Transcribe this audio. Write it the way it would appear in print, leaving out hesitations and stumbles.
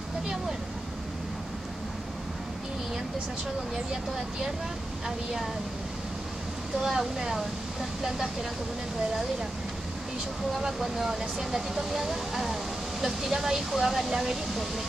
Estaría bueno. Y antes allá donde había toda tierra, había todas unas plantas que eran como una enredadera. Y yo jugaba cuando nacían gatitos de hada, los tiraba y jugaba al laberinto. Me